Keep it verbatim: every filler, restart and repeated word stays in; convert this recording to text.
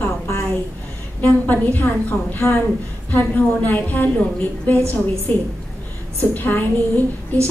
ต่อไป ดังปณิธานของท่านพันโทนายแพทย์หลวงมิตรเวชวิสิทธิ์ สุดท้ายนี้ดิ